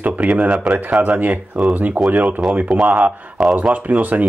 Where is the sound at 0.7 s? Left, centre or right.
Centre.